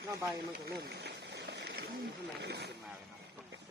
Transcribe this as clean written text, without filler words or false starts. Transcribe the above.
แล้วใบมันก็เริ่ม ขึ้นมา ขึ้นมาเลยครับ